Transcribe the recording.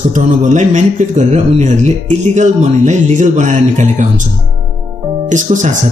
टर्नओभरलाई manipulate गरेर उनीहरूले illegal मनीलाई legal बनाएर निकालेका हुन्छन्। यसको साथसाथै।